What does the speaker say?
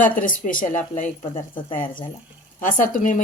रात्री स्पेशल आपला एक पदार्थ तयार झाला. असा तुम्ही.